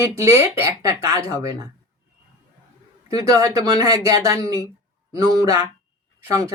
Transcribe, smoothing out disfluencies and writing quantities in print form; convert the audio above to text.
Late একটা কাজ হবে না। তুই তো হয়তো মনে হয় গ্যাদাননি, নোংরা সংসার।